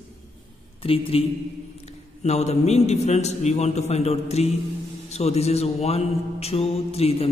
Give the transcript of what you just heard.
3 3. Now the mean difference we want to find out 3. So this is 1 2 3. The